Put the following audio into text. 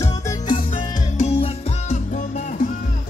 De cabelo é tapa na.